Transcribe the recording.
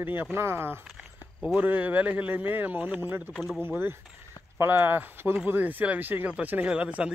அப்படின்னா ஒவ்வொரு வேலைகள்லையுமே நம்ம வந்து முன்னெடுத்து கொண்டு போகும்போது பல புது புது சில விஷயங்கள், பிரச்சனைகள் எல்லாத்தையும்.